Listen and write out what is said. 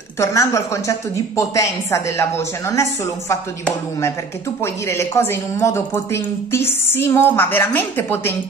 Tornando al concetto di potenza della voce, non è solo un fatto di volume, perché tu puoi dire le cose in un modo potentissimo, ma veramente potentissimo.